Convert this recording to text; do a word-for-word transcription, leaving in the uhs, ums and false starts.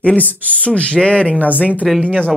Eles sugerem nas entrelinhas.